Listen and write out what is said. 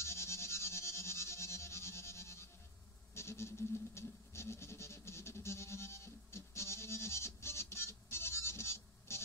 (no speech)